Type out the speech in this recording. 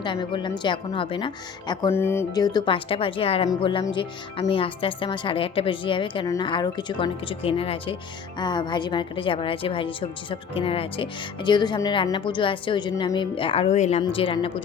আমি বললাম যে এখন হবে না, এখন যেহেতু 5টা বাজে, আর আমি বললাম যে আমি আস্তে আস্তে আমার 8:30 বেজে যাবে, কেননা আরও অনেক কিছু কেনার আছে, ভাজি মার্কেটে যাবার আছে, ভাজি সবজি সব কেনার আছে। যেহেতু সামনে রান্না পুজো আসছে, ওই জন্য আমি আরও এলাম যে রান্না পুজো।